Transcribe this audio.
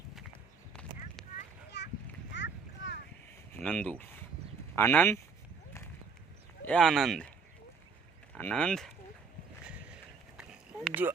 નંદુ, આનંદ, એ આનંદ, આનંદ જો.